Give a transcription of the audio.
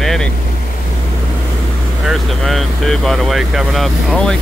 Any. There's the moon too, by the way, coming up. Only